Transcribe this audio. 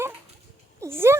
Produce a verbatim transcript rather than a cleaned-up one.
Izin.